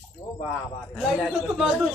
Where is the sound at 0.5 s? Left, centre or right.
Centre.